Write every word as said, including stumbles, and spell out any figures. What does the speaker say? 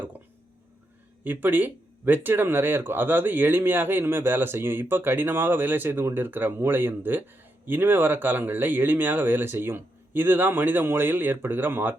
இருக்கும். இப்படி வெற்றிடம் நிறைய இருக்கும். அதாவது எளிமையாக இனிமேல் வேலை செய்யும். இப்போ கடினமாக வேலை செய்து கொண்டிருக்கிற மூளை வந்து இனிமேல் வர காலங்களில் எளிமையாக வேலை செய்யும். இதுதான் மனித மூளையில் ஏற்படுகிற மாற்றம்.